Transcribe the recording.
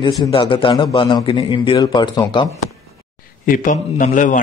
ഇതിന്റെ അകത്താണ്. നമുക്കിനി ഇന്റീരിയർ പാർട്സ് നോക്കാം. ഇപ്പം നമ്മൾ.